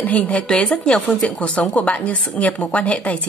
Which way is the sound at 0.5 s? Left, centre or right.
Centre.